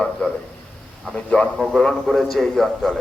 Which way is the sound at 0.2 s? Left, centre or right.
Centre.